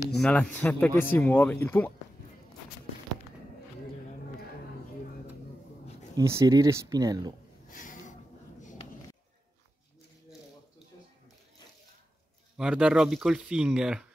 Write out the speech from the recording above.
Una lancetta che si muove. Il puma. Inserire spinello. Guarda Robby col finger.